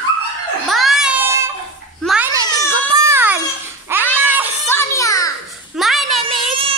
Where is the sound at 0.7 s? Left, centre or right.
Centre.